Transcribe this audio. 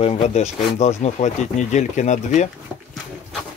МВДшка. Им должно хватить недельки на две.